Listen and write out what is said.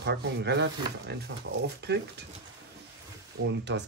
Packung relativ einfach aufkriegt. Und das